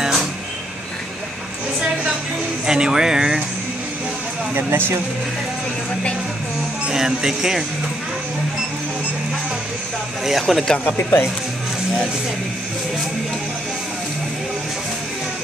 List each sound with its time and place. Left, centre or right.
0.0 s a sound: centre
2.6 s speech: centre
4.6 s speech: right
6.9 s speech: centre
10.4 s speech: centre
11.0 s speech: left